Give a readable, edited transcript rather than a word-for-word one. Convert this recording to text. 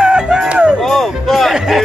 Oh, fuck, dude.